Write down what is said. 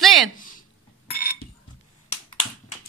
2.